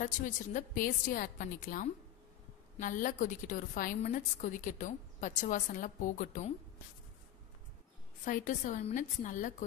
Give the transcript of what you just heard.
அரைச்சி வச்சுருந்த பேஸ்ட்டையும் ஆட் பண்ணிக்கலாம். நல்லா கொதிக்கட்டும். ஒரு 5 மினிட்ஸ் கொதிக்கட்டும். பச்சை வாசனைலாம் போகட்டும். 5 to 7 minutes நல்லா.